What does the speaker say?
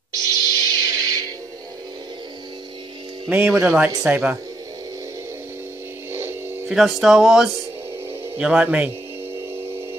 Me with a lightsaber. If you love Star Wars, you're like me.